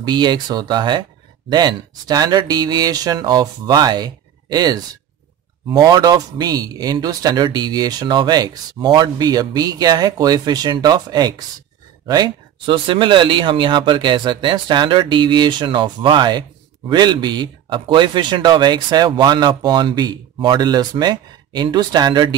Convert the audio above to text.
Bx होता है, then standard deviation of y is mod of b into standard deviation of x. Mod b, अब b क्या है? Coefficient of x, right? So similarly हम यहाँ पर कह सकते हैं standard deviation of y will be, अब coefficient of x है 1 upon b modulus में into standard